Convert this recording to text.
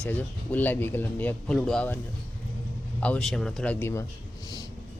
છે જો ગુલાબી કલરની એક ફૂલડું આવવાનું આવશે હમણાં થોડાક દીમાં.